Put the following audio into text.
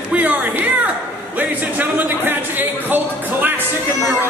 We are here, ladies and gentlemen, to catch a cult classic, and we're